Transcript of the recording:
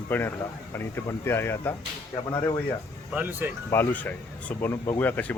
पिंपळनेरला आणि इथे बनते आहे आता. क्या बना रे भैया? बालुशाही. बालुशाही. सो बनू, बघूया कशी.